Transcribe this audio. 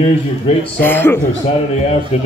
Here's your great song for Saturday afternoon.